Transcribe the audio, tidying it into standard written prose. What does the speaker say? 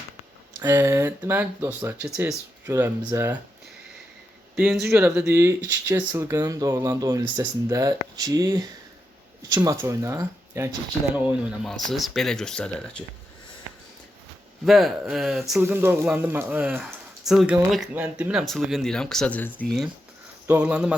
Deməli dostlar, keçək görevimizə. Birinci görevdə deyir, 2 kez çılgın doğrulandı oyun listəsində 2 maç oyna. Yəni ki, 2 dənə oyun oynamalısınız. Belə göstərir hələ ki. Və çılgın doğrulandı, çılgınlıq, mən demirəm çılgın deyirəm, qısaca deyim. Doğrulandı.